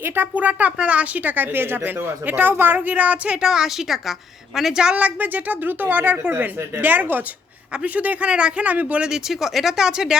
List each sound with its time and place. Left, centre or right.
0.0 s speech: right
0.3 s a woman's voice: right
3.2 s a woman's voice: centre
4.9 s a woman's voice: right
9.0 s a woman's voice: centre